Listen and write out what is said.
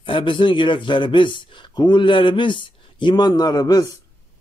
Ә безнең йөрәкләребез, күңелләребез, иманнарыбыз.